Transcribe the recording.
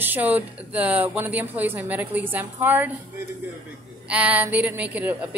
Showed one of the employees my medically exempt card, and they didn't make it a